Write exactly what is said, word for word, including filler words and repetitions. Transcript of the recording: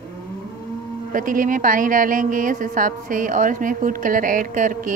पतीले में पानी डालेंगे उस हिसाब से और इसमें food colour add करके।